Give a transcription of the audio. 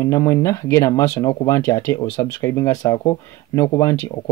Mwenna mwenna genda mu maaso n'okuba nti ate osubscribinga saako n'okuba nti.